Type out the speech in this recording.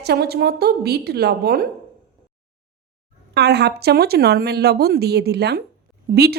চামচ মতো বিট লবণ আর হাফ চামচ নর্মাল লবণ দিয়ে দিলাম। বিট।